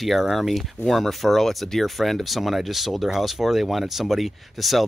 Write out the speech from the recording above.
Army warm referral. It's a dear friend of someone I just sold their house for. They wanted somebody to sell